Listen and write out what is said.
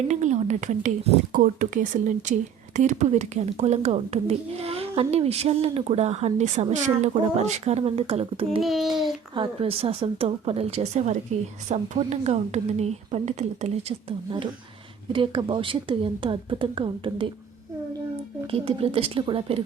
పెండింగ్లో ఉన్నటువంటి కోర్టు కేసుల నుంచి తీర్పు వీరికి అనుకూలంగా ఉంటుంది. అన్ని విషయాలను కూడా, అన్ని సమస్యల్లో కూడా పరిష్కారం అనేది కలుగుతుంది. ఆత్మవిశ్వాసంతో పనులు చేసే వారికి సంపూర్ణంగా ఉంటుందని పండితులు తెలియజేస్తూ ఉన్నారు. వీరి యొక్క భవిష్యత్తు ఎంతో అద్భుతంగా ఉంటుంది. కీర్తి ప్రతిష్టలు కూడా పెరుగు.